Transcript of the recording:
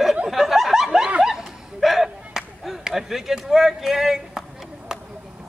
I think it's working.